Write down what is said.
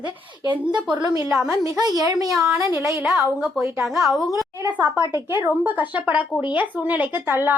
எந்த பொருளும் இல்லாம மிக ஏழ்மையான நிலையில அவங்க போயிட்டாங்க. அவங்களும் வேலை சாப்பாட்டுக்கே ரொம்ப கஷ்டப்படக்கூடிய சூழ்நிலைக்கு தள்ள.